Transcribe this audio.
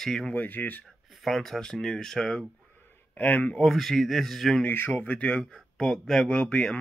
Season, which is fantastic news. So obviously this is only a short video, but there will be a